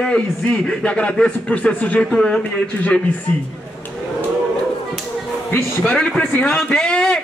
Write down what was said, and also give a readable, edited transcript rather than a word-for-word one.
Easy. E agradeço por ser sujeito homem antes de MC. Vixe, barulho pra esse round!